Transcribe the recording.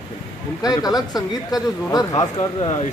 उनका एक अलग संगीत का जो जोनर है। खासकर।